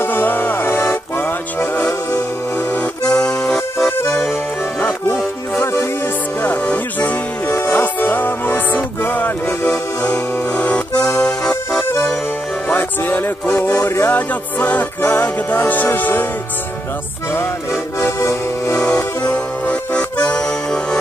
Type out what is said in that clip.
Одна пачка. На кухне записка: не жди, останусь у Гали. По телеку рядятся, как дальше жить, достали.